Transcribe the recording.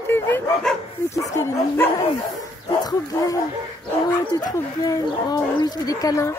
Bébé, mais qu'est-ce qu'elle est mignonne. T'es trop belle. Oh, t'es trop belle. Oh oui, tu fais des câlins.